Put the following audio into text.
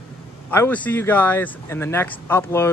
I will see you guys in the next upload.